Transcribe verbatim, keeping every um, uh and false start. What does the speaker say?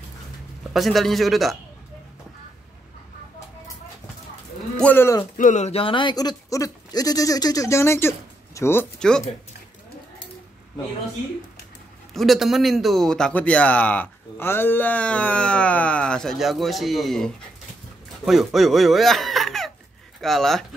Lepasin talinya si Udut tak? Wah, lo, lo, lo, lo, jangan naik, Udut, Udut, cuk, cuk, cuk, cuk, cuk, jangan naik, cuk, cuk, cuk. Udah temenin tuh, takut ya. Alah, sok jago sih. Ayo, ayo, ayo, ayo. Kalah.